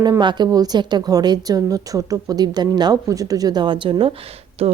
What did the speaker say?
মাকে বলছি একটা ঘরের জন্য ছোট প্রদীপদানি নাও পুজো টুজো দেওয়ার জন্য। তো।